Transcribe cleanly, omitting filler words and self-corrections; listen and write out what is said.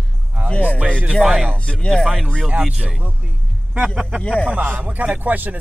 Yes, Wait, define real DJ. Absolutely. Yes. Come on, what kind of question is